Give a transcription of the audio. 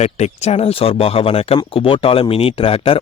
Tech channel சார்பாக வணக்கம். குபோட்டால mini tractor.